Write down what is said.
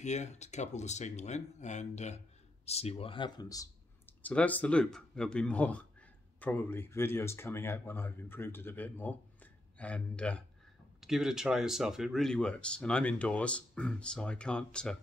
Here to couple the signal in and see what happens. So that's the Luup. There'll be more probably videos coming out when I've improved it a bit more, and give it a try yourself. It really works. And I'm indoors, so I can't